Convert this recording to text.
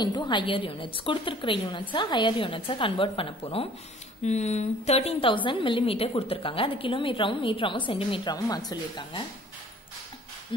Into higher units. கொடுத்துருக்கிற யூனிட்ஸை higher யூனிட்ஸை convert பண்ண போகிறோம். 13,000 மில்லிமீட்டர் கொடுத்துருக்காங்க. அது கிலோமீட்டராகவும் மீட்டராகவும் சென்டிமீட்டராகவும் மாற்ற சொல்லியிருக்காங்க.